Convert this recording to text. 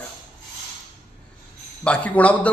बाकी कोणाबद्दल?